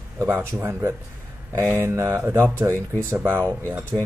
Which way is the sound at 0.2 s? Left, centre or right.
Right.